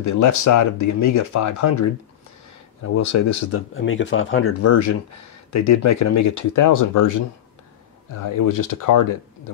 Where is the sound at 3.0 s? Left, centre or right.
Left.